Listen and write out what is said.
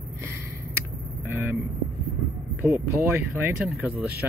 Pork pie lantern because of the shape.